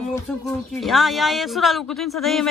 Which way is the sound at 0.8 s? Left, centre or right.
Centre.